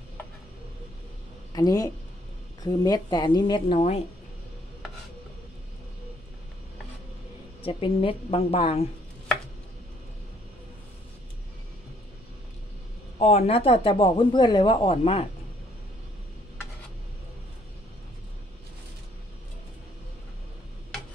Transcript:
อันนี้ คือเม็ดแต่อันนี้เม็ดน้อย จะเป็นเม็ดบางๆ อ่อนนะแต่บอกเพื่อนๆเลยว่าอ่อนมาก